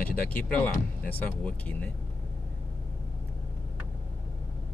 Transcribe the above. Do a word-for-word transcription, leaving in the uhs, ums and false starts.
Daqui pra lá, nessa rua aqui, né?